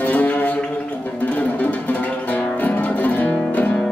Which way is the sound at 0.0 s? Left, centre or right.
Left.